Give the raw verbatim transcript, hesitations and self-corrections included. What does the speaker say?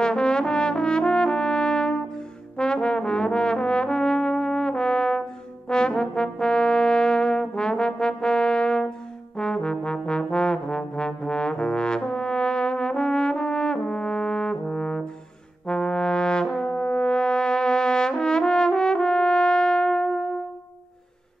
(no speech)